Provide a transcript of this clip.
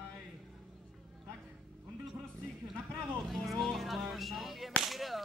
Tak on byl Frostík napravo, to jo, ale.